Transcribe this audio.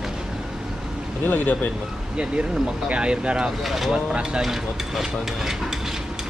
Ini lagi diapain, Bang? Ya, direndam pakai air garam buat perasanya. Buat rasanya.